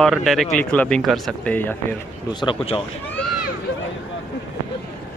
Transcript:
और directly clubbing कर सकते हैं या फिर दूसरा कुछ और।